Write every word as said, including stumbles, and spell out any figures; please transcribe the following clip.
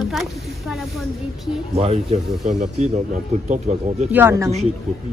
Pas qui touche pas la pointe des pieds. Ouais, tu vas faire un pied, dans, dans peu de temps, tu vas grandir, tu vas toucher, tu peux plus.